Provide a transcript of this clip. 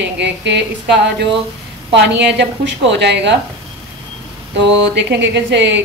देंगे कि इसका जो पानी है जब खुश्क हो जाएगा तो देखेंगे कि इसे।